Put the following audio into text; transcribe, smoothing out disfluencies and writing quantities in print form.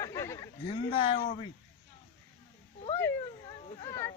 जिंदा है वो भी।